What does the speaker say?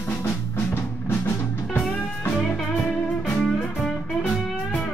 (no speech)